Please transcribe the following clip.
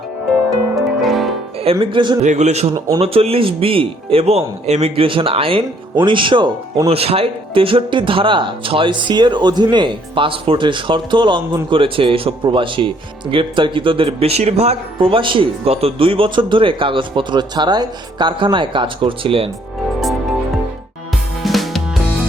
Immigration regulation 39B এবং immigration আইন 1959 63 ধারা 6C এর অধীনে পাসপোর্টের শর্ত লঙ্ঘন করেছে এসব প্রবাসী। গ্রেপ্তারকৃতদের বেশিরভাগ প্রবাসী গত 2 বছর ধরে কাগজপত্র ছাড়াই কারখানায় কাজ করছিলেন।